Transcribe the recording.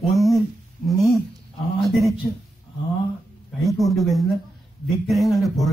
ഒന്നിൽ നീ ആദരിച്ച് ആ കൈകൊണ്ടുവരുന്ന വിഗ്രഹങ്ങളുടെ പുറകെ.